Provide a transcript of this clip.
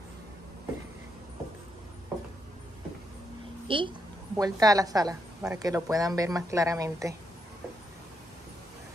Y vuelta a la sala para que lo puedan ver más claramente.